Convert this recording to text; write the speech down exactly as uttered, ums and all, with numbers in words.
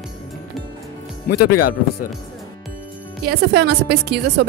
Muito obrigado, professora. E essa foi a nossa pesquisa sobre